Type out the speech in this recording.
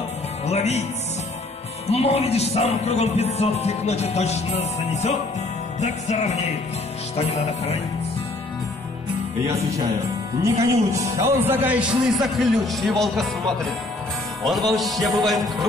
Ловить. Мол, видишь, сам кругом 500 и к ночи точно занесет, так заровняет, что не надо хранить. Я отвечаю, не конючь, а он загаечный за ключ, и волка смотрит. Он вообще бывает.